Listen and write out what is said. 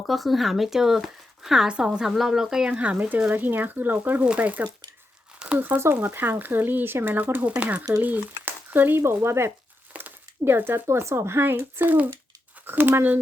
ก็คือหาไม่เจอหาสองสามรอบแล้วก็ยังหาไม่เจอแล้วทีเนี้ยคือเราก็โทรไปกับ คือเขาส่งกับทางเคอรี่ใช่ไหมเราก็โทรไปหาเคอรี่ เคอรี่บอกว่าแบบ เดี๋ยวจะตรวจสอบให้ ซึ่ง คือมัน